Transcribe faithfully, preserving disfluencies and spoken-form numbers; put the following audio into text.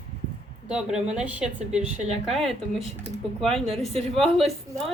Добре, мене ще це більше лякає, тому що тут буквально розірвалось на.